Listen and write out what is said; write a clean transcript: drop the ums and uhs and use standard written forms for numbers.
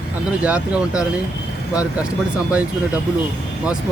అందరూ జాగ్రత్తగా ఉంటారని, వారు కష్టపడి సంపాదించుకునే డబ్బులు మోసపో.